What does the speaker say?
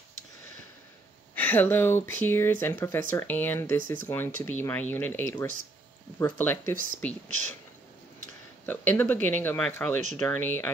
Hello, peers and Professor Ann. This is going to be my Unit 8 reflective speech. So in the beginning of my college journey, I